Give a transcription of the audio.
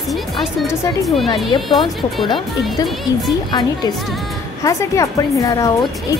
आज तुमच्यासाठी घेऊन आली आहे प्रॉन्स पकोडा, एकदम इझी आणि टेस्टी. ह्यासाठी आपण घेणार आहोत एक